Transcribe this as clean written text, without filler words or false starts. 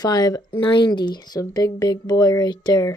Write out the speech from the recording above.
590. So big, big boy right there.